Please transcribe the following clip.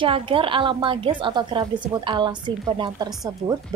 Cagar alam manggis atau kerap disebut alas simpenan tersebut.